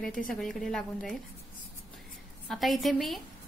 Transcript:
ते सगळीकडे लागून जाईल. आता इथे मी